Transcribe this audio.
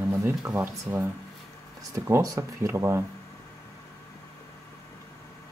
Модель кварцевая. Стекло сапфировое.